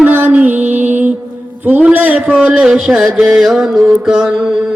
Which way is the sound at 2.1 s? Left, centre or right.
Centre.